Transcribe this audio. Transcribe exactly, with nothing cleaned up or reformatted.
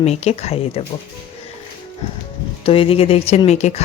মেয়েকে খাইয়ে দেবো। তো এদিকে দেখছেন মেয়েকে।